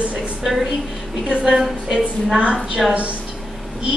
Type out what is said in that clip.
6:30, because then it's not just